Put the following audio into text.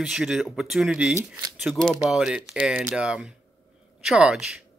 Gives you the opportunity to go about it and charge.